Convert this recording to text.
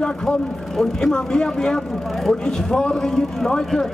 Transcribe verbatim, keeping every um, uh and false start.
Kommen und immer mehr werden. Und ich fordere hier die Leute.